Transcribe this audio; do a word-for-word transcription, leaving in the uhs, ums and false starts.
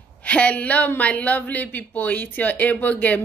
Hello, my lovely people, it's your able girl.